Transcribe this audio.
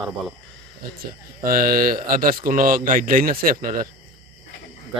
আরো ভালো। আচ্ছা, আদার্স কোনো গাইডলাইন আছে আপনার?